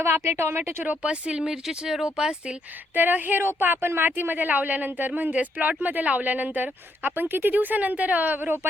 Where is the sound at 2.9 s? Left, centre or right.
Right.